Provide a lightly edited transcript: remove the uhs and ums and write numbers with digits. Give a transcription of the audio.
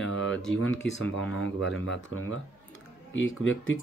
जीवन की संभावनाओं के बारे में बात करूंगा कि एक व्यक्ति।